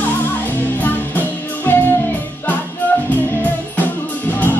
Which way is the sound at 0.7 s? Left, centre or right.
Left.